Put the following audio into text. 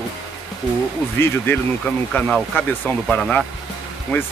os vídeos dele no canal Cabeção do Paraná. Um